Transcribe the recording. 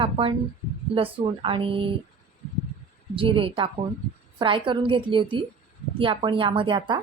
आपण लसूण आणि जिरे टाकून फ्राय करून घेतली होती, ती आपण यामध्ये आता.